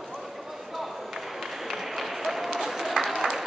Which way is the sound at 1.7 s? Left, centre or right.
Centre.